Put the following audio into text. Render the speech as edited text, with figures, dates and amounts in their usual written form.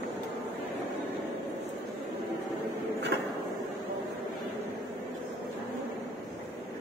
(no speech)